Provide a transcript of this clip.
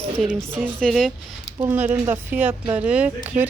Göstereyim sizlere. Bunların da fiyatları 40.